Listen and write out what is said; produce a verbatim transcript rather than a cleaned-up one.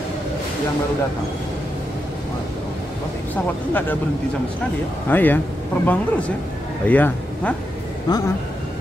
Yang baru datang. Masya Allah. Berarti pesawat itu nggak ada berhenti sama sekali ya? Ah iya. Terbang terus ya? Ah, iya. Hah? Uh-uh.